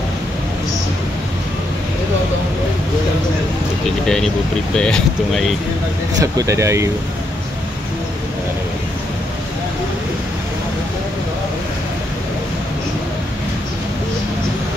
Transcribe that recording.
Okey, kedai ni pun prepare tong air. Takut tak ada air.